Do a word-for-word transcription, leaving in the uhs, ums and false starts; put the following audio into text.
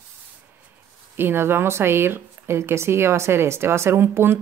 Y nos vamos a ir, el que sigue va a ser este, va a ser un punto.